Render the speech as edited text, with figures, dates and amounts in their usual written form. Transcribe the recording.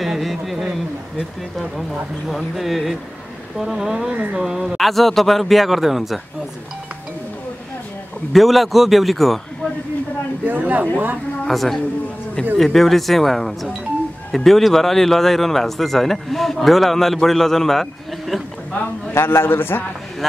आज तपाईँहरू बिहा गर्दै हुनुहुन्छ? बेहुलाको बेहुलीको हो? हजुर। ए बेहुली चाहिँ उहाँ हुनुहुन्छ। ए बेहुली भएर अलि लजाइरहनु भएको जस्तो छ होइन? बेहुलाभन्दा अलिक बढी लजाउनु भयो। लाज लाग्दो रहेछ।